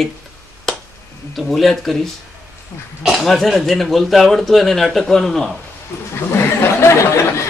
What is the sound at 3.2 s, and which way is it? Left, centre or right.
Speech, centre.